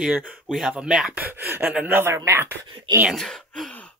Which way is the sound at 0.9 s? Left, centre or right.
Centre.